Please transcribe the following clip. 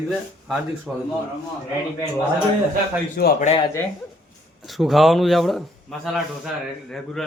હાર્દિક સ્વાગત. રેડીમેડ મસાલા ઢોસા ખાઈશું આપણે આજે. શું ખાવાનું છે આપણે? મસાલા ઢોસા રેગ્યુલર.